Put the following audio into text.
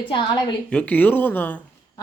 ആളെ വിളി. അയ്യോ, കീറുവന്നാ.